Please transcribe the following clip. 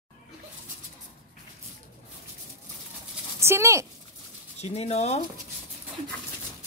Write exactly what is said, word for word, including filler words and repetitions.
Chini. Chini no.